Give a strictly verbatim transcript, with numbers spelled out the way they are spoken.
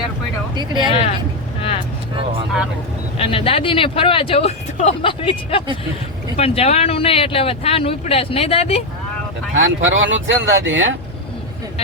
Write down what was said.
હા હા. તો વાંધો નહીં. અને દાદીને ફરવા જવું તો અમારી છે. પણ જવાનું નહીં એટલે હવે થાન ઉપડે છે નહીં દાદી? થાન ફરવાનું જ છે ને દાદી, હે?